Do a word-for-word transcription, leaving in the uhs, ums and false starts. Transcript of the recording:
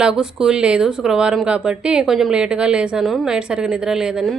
నాకు స్కూల్ లేదు శుక్రవారం కాబట్టి కొంచెం లేటుగా లేసాను, నైట్ సరిగా నిద్ర లేదని.